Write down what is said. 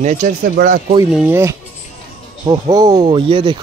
Nature से बड़ा कोई नहीं है। हो, ये देखो।